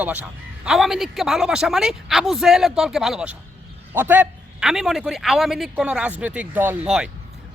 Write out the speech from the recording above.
ভালোবাসা। আওয়ামী লীগকে ভালোবাসা মানে আবু জেহেলের দলকে ভালোবাসা। অতএব আমি মনে করি আওয়ামী লীগ কোনো রাজনৈতিক দল নয়।